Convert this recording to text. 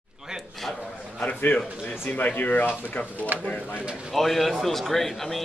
Go ahead. How'd it feel? It seemed like you were awfully comfortable out there at linebacker. Oh yeah, it feels great. I mean,